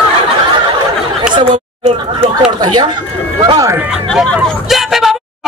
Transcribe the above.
Ese huevo lo cortas, ¿ya? Ay. ¡Ya, pe,